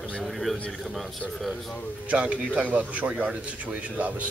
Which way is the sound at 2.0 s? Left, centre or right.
Right.